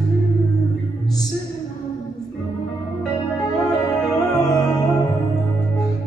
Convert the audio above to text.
Sitting on the floor.